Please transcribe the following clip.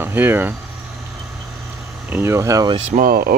Here, and you'll have a small